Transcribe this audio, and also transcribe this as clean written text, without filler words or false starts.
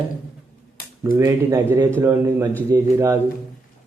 నువ్వేంటి నజరేతులో నుండి మంచిదేది రాదు?